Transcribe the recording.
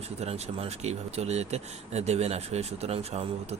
সুতরাং সে মানুষকে এইভাবে চলে যেতে দেবে না। সুতরাং সম্ভবত।